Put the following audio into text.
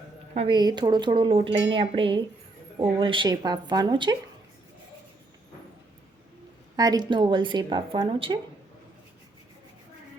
હવે થોડો થોડો લોટ લઈને આપણે ઓવલ શેપ આપવાનો છે. આ રીતનો ઓવલ શેપ આપવાનો છે.